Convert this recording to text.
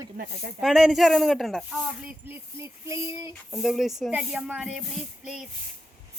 വേണ്ട, എനിക്ക് ചെറിയൊന്നും കിട്ടണ്ട. Please please please please. എന്താ പ്ലീസ്? തടിയമ്മാരെ, please please.